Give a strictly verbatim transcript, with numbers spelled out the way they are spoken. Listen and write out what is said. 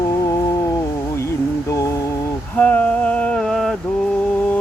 인도하도다.